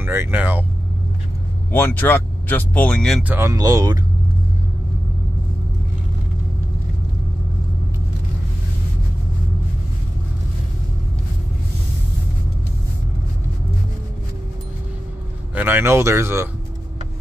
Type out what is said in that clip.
Right now. One truck just pulling in to unload. And I know there's a